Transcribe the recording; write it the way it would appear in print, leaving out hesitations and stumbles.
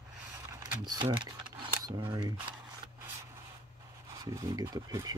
One sec, sorry. See if we can get the picture.